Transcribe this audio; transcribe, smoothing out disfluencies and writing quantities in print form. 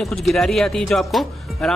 कुछ गिरारी आती है जो आपको आराम।